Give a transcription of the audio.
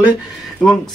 এবং।